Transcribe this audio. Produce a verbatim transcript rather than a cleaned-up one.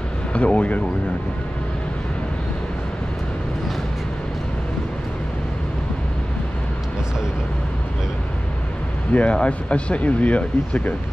I think, oh, we gotta go over here. That's how you like, like that. Yeah, I, I sent you the uh, e-ticket.